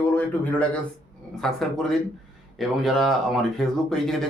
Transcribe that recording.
বলবো একটু ভিডিওটাকে সাবস্ক্রাইব করে দিন এবং যারা আমার ফেসবুক পেজ থেকে।